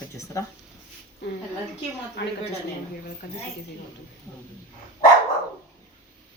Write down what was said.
Cut చేస్తారా? Lucky మాత్రం.